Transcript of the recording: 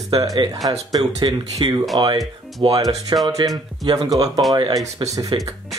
That it has built-in Qi wireless charging. You haven't got to buy a specific